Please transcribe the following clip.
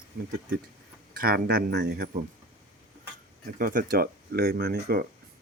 มันจะติดคานด้านในครับผม แล้วก็ถ้าเจาะเลยมานี่ก็